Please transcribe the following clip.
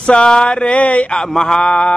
Saarey amaha.